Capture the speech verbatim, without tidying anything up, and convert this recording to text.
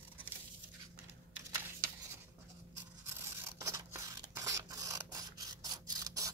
(no speech)